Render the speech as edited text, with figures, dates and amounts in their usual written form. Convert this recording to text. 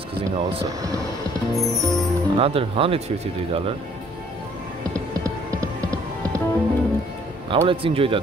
Casino also. Another $153. Now let's enjoy that.